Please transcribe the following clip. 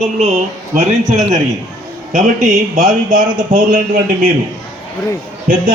వర్ణించడం జరిగింది. కాబట్టి భావి భారత పౌరులైనటువంటి మీరు పెద్ద.